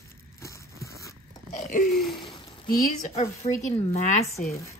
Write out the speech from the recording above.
These are freaking massive.